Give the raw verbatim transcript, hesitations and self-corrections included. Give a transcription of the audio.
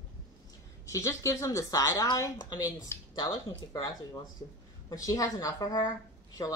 She just gives them the side eye. I mean, Stella can kick her ass if she wants to. When she has enough of her, she'll.